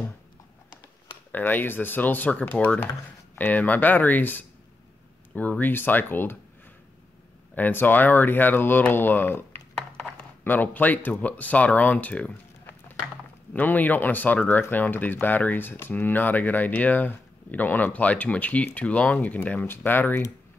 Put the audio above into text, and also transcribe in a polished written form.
And I use this little circuit board, and my batteries were recycled. And so I already had a little metal plate to solder onto. Normally you don't want to solder directly onto these batteries. It's not a good idea. You don't want to apply too much heat too long. You can damage the battery.